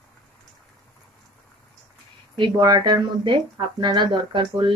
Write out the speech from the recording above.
এই বড়াটার মধ্যে আপনারা দরকার পড়লে।